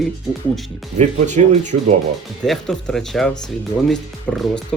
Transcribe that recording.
У учнів. Відпочили чудово. Дехто втрачав свідомість просто.